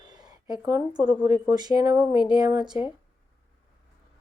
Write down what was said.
এখন পুরোপুরি কষিয়ে নেব মিডিয়াম আছে।